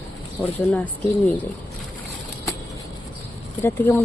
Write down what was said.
ওর জন্য আজকেই নিয়ে যাই। এটা থেকে।